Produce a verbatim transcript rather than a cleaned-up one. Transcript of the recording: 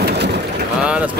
Ah, das